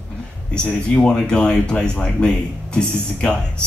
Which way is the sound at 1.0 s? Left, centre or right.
Centre.